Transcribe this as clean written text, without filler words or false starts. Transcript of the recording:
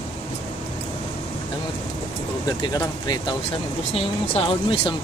Ano, overtake ka lang, 3,000. Ubos na yung sahod mo, isang